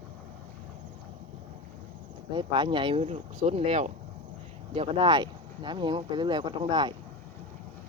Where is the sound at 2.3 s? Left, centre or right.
Centre.